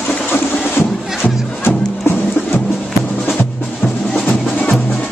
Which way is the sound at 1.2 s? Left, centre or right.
Left.